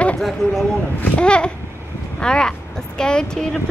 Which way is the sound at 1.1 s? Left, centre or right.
Centre.